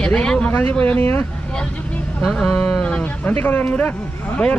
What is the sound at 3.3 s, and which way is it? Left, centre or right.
Speech, left.